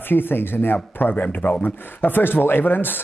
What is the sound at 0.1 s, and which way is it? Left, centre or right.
A man's voice, left.